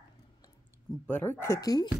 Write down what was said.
Butter cookie.